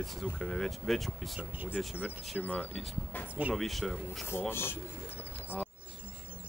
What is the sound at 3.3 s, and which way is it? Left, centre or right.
Speech, right.